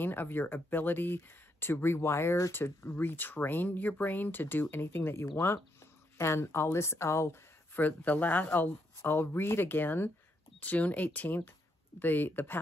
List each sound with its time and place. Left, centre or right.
0.0 s speech: left
7.7 s speech: left